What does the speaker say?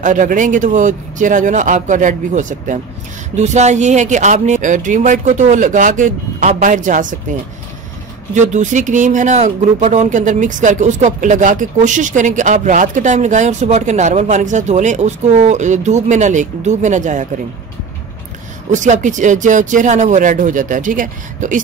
रगड़ेंगे तो वो चेहरा जो ना आपका रेड भी हो सकता है। दूसरा ये है कि आपने ड्रीम वाइट को तो लगा के आप बाहर जा सकते हैं, जो दूसरी क्रीम है ना ग्लूटाथायोन के अंदर मिक्स करके उसको आप लगा के कोशिश करें कि आप रात के टाइम लगाएं और सुबह उठ के नॉर्मल पानी के साथ धो लें, उसको धूप में ना जाया करें, उससे आपकी चेहरा ना वो रेड हो जाता है, ठीक है। तो इस